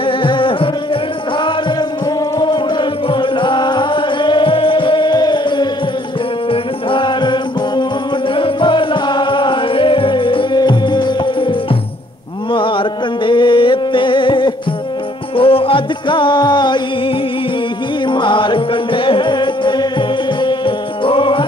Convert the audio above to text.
मारकंडे ते को अधकाई, मारकंडे ते।